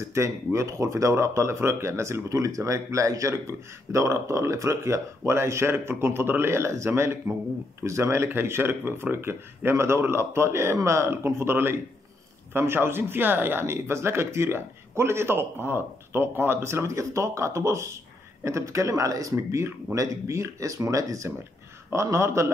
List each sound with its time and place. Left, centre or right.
0.0 s speech: right